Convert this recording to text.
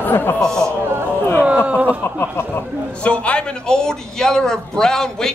So I'm an old yeller of brown weight.